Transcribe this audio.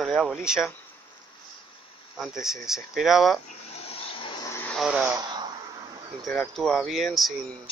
Le da bolilla. Antes se desesperaba, ahora interactúa bien sin.